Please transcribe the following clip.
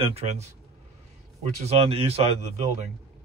Entrance, which is on the east side of the building.